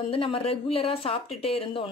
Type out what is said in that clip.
வந்து நம்ம ரெகுலராக சாப்பிட்டுட்டே இருந்தோம்.